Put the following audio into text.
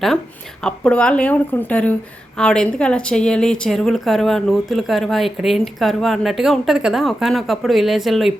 అప్పుడు వాళ్ళు ఏమనుకుంటారు, ఆవిడ ఎందుకు అలా చెయ్యాలి, చెరువులు కరువా, నూతులు కరువా, ఇక్కడ ఏంటి కరువా అన్నట్టుగా ఉంటుంది కదా ఒకానొకప్పుడు విలేజ్ల్లో.